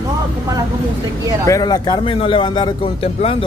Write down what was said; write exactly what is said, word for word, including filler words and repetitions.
No, cómala como usted quiera. Pero la Carmen no le va a andar contemplando.